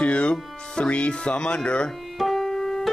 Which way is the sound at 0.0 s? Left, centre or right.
Left.